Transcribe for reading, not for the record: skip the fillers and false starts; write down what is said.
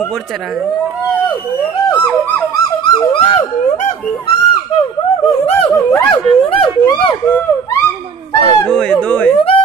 ऊपर चढ़ा है। दो है, दो है।